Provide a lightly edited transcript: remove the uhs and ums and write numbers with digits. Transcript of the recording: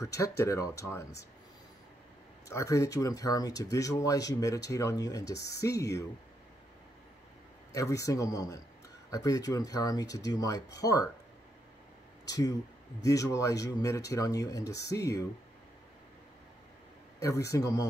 Protected at all times. I pray that you would empower me to visualize you, meditate on you, and to see you every single moment. I pray that you would empower me to do my part to visualize you, meditate on you, and to see you every single moment.